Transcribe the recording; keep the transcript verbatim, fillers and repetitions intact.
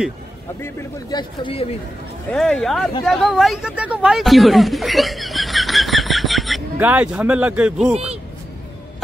अभी बिल्कुल जस्ट अभी अभी। ए यार देखो भाई को, देखो भाई को। गाइस हमें लग गई भूख।